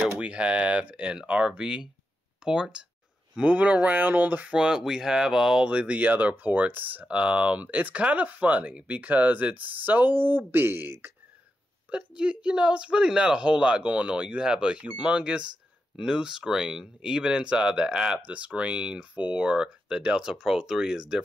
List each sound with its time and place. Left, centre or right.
0.0 s speech: centre
11.9 s speech: centre